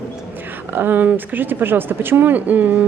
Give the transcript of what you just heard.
Скажите, пожалуйста, почему